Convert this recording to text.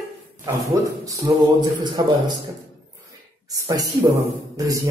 А вот снова отзыв из Хабаровска. Спасибо вам, друзья.